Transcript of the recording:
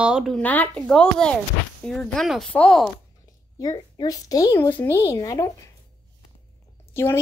Oh, do not go there. You're gonna fall. You're staying with me, and I don't. Do you want to